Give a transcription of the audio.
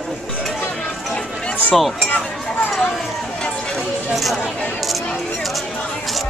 Salt.